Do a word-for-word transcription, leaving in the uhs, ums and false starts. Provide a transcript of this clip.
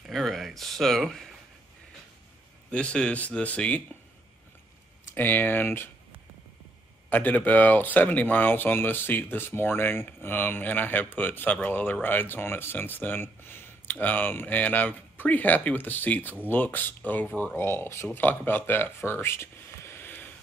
All right, so this is the seat, and I did about seventy miles on this seat this morning, um, and I have put several other rides on it since then. Um, and I'm pretty happy with the seat's looks overall. So we'll talk about that first.